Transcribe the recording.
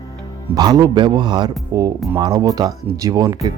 ভালো ব্যবহার ও মানবতা জীবনকে।